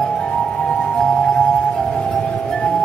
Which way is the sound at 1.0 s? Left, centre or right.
Centre.